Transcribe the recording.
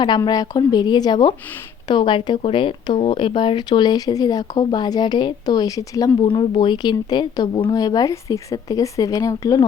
আর আমরা এখন বেরিয়ে যাব তো গাড়িতে করে। তো এবার চলে এসেছি দেখো বাজারে। তো এসেছিলাম বুনুর বই কিনতে। তো বুনু এবার 6-এর থেকে 7-এ উঠলো।